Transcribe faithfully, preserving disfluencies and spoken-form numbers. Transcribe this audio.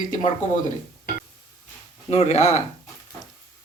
ರೀತಿ ಮಾಡ್ಕೋಬೋದು ರೀ. ನೋಡಿರಿ. ಆ.